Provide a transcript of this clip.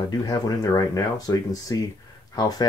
I do have one in there right now, so you can see how fast.